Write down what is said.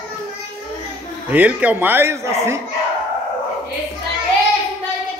Ele que é o mais assim. Esse daí.